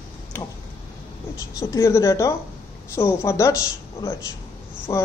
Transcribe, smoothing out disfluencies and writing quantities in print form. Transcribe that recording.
Okay. Right. So clear the data. So for that, right, for